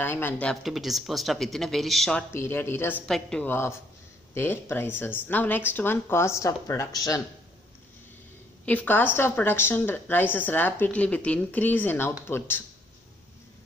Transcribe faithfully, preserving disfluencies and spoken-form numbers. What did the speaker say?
Time and they have to be disposed of within a very short period, irrespective of their prices. Now next one, cost of production. If cost of production rises rapidly with increase in output,